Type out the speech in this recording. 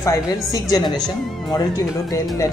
5 এর 6 জেনারেশন। মডেলটি হলো ডেল।